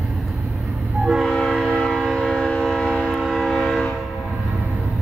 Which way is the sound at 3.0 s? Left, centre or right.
Centre.